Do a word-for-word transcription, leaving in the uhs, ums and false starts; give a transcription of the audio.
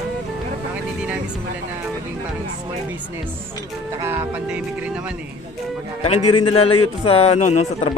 Bakit hindi namin simulan na maging parang small business? Tsaka pandemic rin naman eh. Kumbaga, Tsaka hindi rin nalalayo to sa ano no, sa trabaho.